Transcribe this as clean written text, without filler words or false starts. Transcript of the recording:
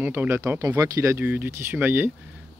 Monte en haut de la tente. On voit qu'il a du tissu maillé.